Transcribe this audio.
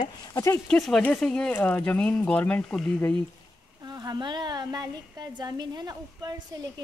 अच्छा, किस वजह से ये ज़मीन गवर्नमेंट को दी गई? हमारा मालिक का ज़मीन है ना, ऊपर से लेके।